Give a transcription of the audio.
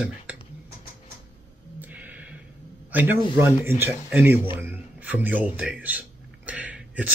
Simick. I never run into anyone from the old days. It